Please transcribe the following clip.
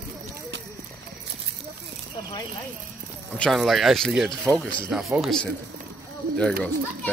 I'm trying to like actually get it to focus. It's not focusing. There it goes.